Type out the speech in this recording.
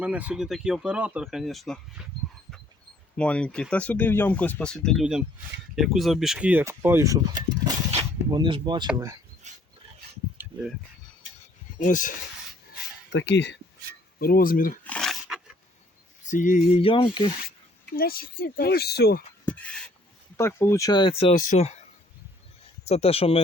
У мене сьогодні такий оператор, звісно, маленький. Та сюди в ямку ось посвіти людям, яку завбіжки я копаю, щоб вони ж бачили. Диви. Ось такий розмір цієї ямки. Значить, Ну і все. Так виходить, ось. Це те, що ми.